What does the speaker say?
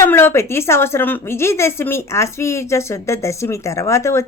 ప్రతి సంవత్సరం విజయదశమి ఆశ్వయుజ శుద్ధ దశమి తర్వాత.